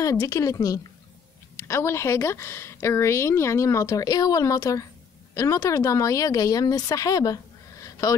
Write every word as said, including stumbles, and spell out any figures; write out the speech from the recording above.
هديك الاتنين. أول حاجة ال rain يعني مطر. إيه هو المطر؟ المطر ده مية جاية من السحابة. فأقول.